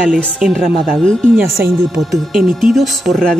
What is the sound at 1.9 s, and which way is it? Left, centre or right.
Speech, centre.